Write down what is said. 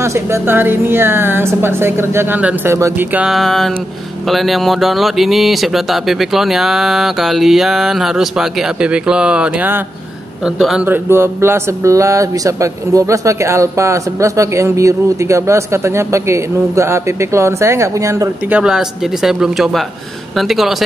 Save data hari ini yang sempat saya kerjakan dan saya bagikan. Kalian yang mau download ini save data app clone ya, kalian harus pakai app clone ya. Untuk Android 12, 11 bisa pakai, 12 pakai Alpha, 11 pakai yang biru, 13 katanya pakai Nougat app clone. Saya nggak punya Android 13, jadi saya belum coba. Nanti kalau saya